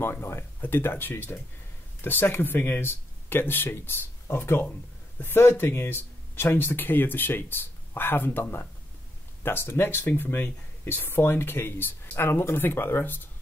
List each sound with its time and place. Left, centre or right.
0.0 s speech: left